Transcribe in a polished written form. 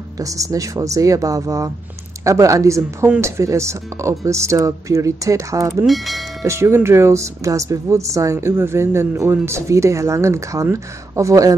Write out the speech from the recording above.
Dass es nicht vorsehbar war. Aber an diesem Punkt wird es oberste Priorität haben, dass Jürgen Drews das Bewusstsein überwinden und wiedererlangen kann, obwohl er